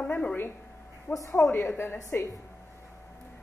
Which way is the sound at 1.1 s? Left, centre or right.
Left.